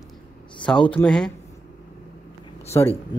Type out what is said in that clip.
South में है, sorry.